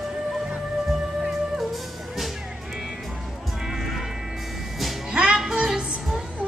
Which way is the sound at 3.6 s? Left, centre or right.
Centre.